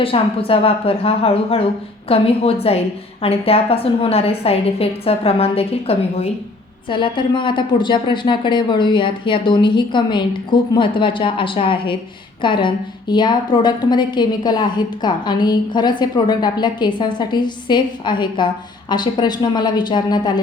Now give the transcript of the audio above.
शॅम्पूचा वापर हा हळूहळू कमी होत जाईल आणि त्यापासून होणारे साईड इफेक्टचं प्रमाण देखील कमी होईल. चला तर मग आता पुढच्या प्रश्नाकडे वळूयात. या दोन्हीही कमेंट खूप महत्त्वाच्या अशा आहेत, कारण या प्रोडक्टमध्ये केमिकल आहेत का आणि खरंच हे प्रोडक्ट आपल्या केसांसाठी सेफ आहे का, असे प्रश्न मला विचारण्यात आले.